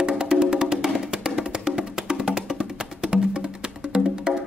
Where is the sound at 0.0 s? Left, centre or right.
Centre.